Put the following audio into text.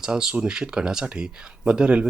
सुनिश्चित करण्यासाठी मध्य रेल्वे.